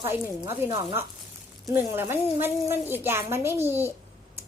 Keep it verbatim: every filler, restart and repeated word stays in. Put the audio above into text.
ค่อยหนึ่งเนาะพี่น้องเนาะ หนึ่งแล้วมันมันมันอีกอย่างมันไม่มี